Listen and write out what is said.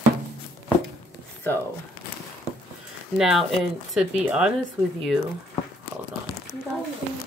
So now, and to be honest with you, hold on. You guys see?